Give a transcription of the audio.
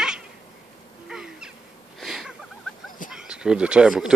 Kurde, czekaj, bo